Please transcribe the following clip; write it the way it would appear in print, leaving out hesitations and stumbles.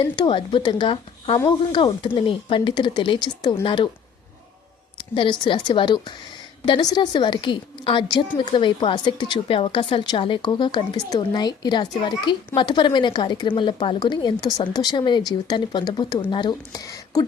ఎంతో అద్భుతంగా అమోఘంగా ఉంటుందని పండితులు తెలియజేస్తూ ఉన్నారు. ధనుసు రాశి వారు. ధనుసు రాశి వారికి ఆధ్యాత్మికత వైపు ఆసక్తి చూపే అవకాశాలు చాలా ఎక్కువగా కనిపిస్తూ ఉన్నాయి. ఈ రాశి వారికి మతపరమైన కార్యక్రమాల్లో పాల్గొని ఎంతో సంతోషమైన జీవితాన్ని పొందబోతూ ఉన్నారు.